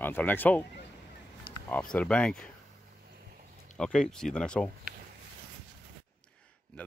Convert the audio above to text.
On to the next hole. Offset a bank. Okay, see you the next hole.